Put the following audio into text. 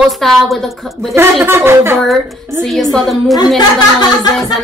Style with the sheets over, so you saw the movement and the noises and